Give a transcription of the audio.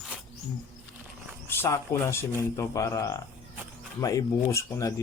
sako ng semento para maibuhos ko na dito.